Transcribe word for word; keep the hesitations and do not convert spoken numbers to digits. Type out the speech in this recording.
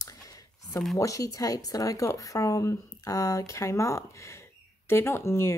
Some washi tapes that I got from uh, Kmart. They're not new.